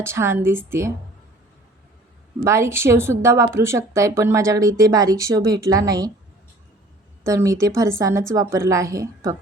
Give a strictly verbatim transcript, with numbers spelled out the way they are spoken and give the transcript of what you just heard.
छान दिसते. बारीक शेवसुद्धा वापरू शकताय, पण माझ्याकडे इथे बारीक शेव भेटला नाही, तर मी ते फरसाणच वापरला आहे फक्त.